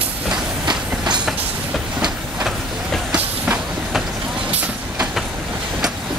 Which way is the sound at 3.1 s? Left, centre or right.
Centre.